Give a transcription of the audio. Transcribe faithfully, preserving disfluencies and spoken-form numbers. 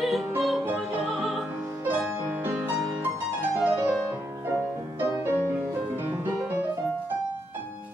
Рідна моя.